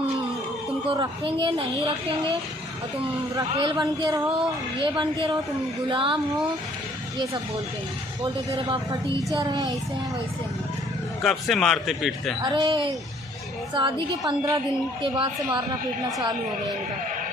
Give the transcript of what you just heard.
तुमको रखेंगे नहीं रखेंगे, और तुम रखेल बन के रहो, ये बन के रहो, तुम गुलाम हो, ये सब बोलते हैं। बोलते तेरे बाप का टीचर है, ऐसे हैं वैसे हैं। कब से मारते पीटते हैं? अरे शादी के 15 दिन के बाद से मारना पीटना चालू हो गया इनका।